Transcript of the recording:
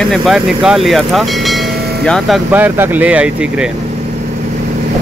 ने बाहर निकाल लिया था, यहाँ तक बाहर तक ले आई थी क्रेन।